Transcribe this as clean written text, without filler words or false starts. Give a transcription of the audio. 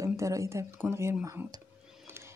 وإمتى رؤيتها بتكون غير محمودة.